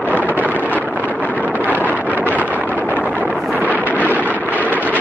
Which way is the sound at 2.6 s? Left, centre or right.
Left.